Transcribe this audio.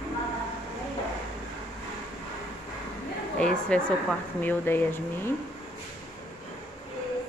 Esse vai ser o quarto meu da Yasmin.